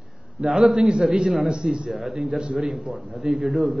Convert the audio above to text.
The other thing is the regional anesthesia. I think that's very important. I think you can do a